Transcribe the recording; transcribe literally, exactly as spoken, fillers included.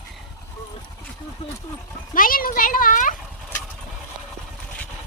మళ్ళీ నువ్వు వెళ్ళవా?